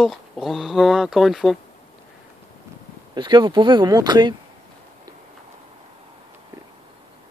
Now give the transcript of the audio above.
Encore une fois. Est-ce que vous pouvez vous montrer?